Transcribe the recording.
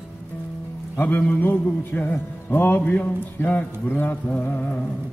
Abym mógł cię objąć jak brata.